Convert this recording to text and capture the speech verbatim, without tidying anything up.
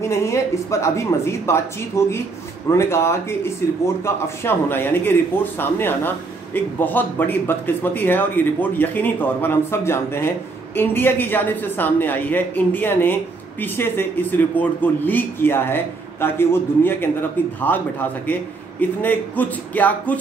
नहीं है, इस पर अभी मजीद बातचीत होगी। उन्होंने कहा कि इस रिपोर्ट का अफशा होना यानी कि रिपोर्ट सामने आना एक बहुत बड़ी बदकिस्मती है और ये रिपोर्ट यकीनी तौर पर हम सब जानते हैं इंडिया की जानिब से सामने आई है। इंडिया ने पीछे से इस रिपोर्ट को लीक किया है ताकि वो दुनिया के अंदर अपनी धाक बैठा सके। इतने कुछ क्या कुछ।